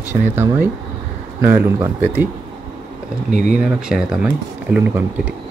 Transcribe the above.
ලක්ෂණය තමයි නොඇලුණු කණු පෙති. නිරීන ලක්ෂණය තමයි ඇලුණු කණු පෙති.